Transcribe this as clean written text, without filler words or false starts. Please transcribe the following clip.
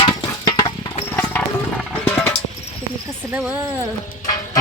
तुम्ही कसलं व.